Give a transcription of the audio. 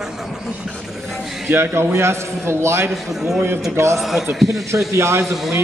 Yeah, God, we ask for the light of the glory of the gospel to penetrate the eyes of leaders.